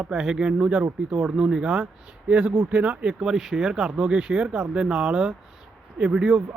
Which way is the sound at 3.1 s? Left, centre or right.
Centre.